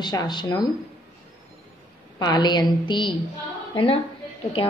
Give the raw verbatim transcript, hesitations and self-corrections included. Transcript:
शासनम पालयन्ति, है ना। तो क्या।